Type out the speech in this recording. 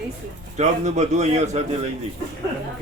Tub ને બધું અહીંયા સાથે લઈ જઈશું.